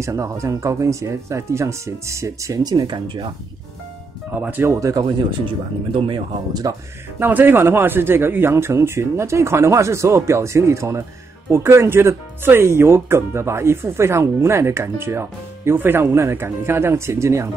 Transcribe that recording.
想到好像高跟鞋在地上前进的感觉啊。好吧，只有我对高跟鞋有兴趣吧，你们都没有哈，我知道。那么这一款的话是这个玉阳成群，那这一款的话是所有表情里头呢，我个人觉得最有梗的吧，一副非常无奈的感觉啊，一副非常无奈的感觉。你看他这样前进的样子。